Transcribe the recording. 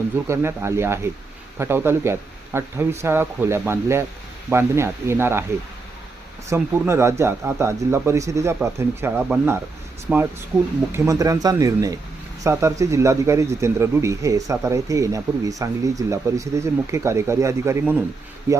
मंजूर करण्यात आले आहेत. खटाव तालुक्यात 28 शाळा खोल्या बांधण्यात येणार आहेत. संपूर्ण राज्यात आता जिल्हा परिषदेच्या प्राथमिक शाळा बनणार स्मार्ट स्कूल, मुख्यमंत्र्यांचा निर्णय. सातारचे जिल्हाधिकारी जितेंद्र डुडी हे सातारा येथे येण्यापूर्वी सांगली जिल्हा परिषदेचे मुख्य कार्यकारी अधिकारी म्हणून या.